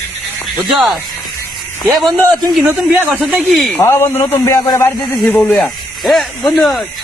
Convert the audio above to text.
বুঝছস? এ বন্ধু, তুমি কি নতুন বিয়া করছো নাকি? হ্যাঁ বন্ধু, নতুন বিয়া করে বাড়ি দিতেছি বলুয়া। এ বন্ধু।